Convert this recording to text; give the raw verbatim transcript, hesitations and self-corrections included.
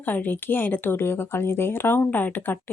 കഴുകി അതിന്റെ തൊലിയൊക്കെ കളഞ്ഞത് റൗണ്ടായിട്ട് കട്ട്.